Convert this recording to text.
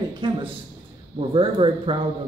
Chemists were very, very proud of.